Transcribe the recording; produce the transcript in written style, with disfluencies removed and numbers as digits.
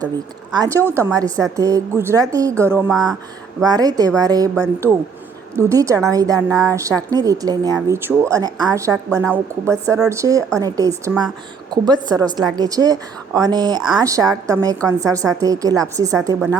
The week. આજે હું તમારી સાથે ગુજરાતી ઘરોમાં વારે તહેવારે બનતું દૂધી ચણાની દાળના શાકની રીત લઈને આવી છું અને આ શાક બનાવવું ખૂબ જ સરળ છે અને ટેસ્ટમાં ખૂબ જ સરસ લાગે છે. અને આ શાક તમે કંસાર સાથે કે લાપસી સાથે બનાવો.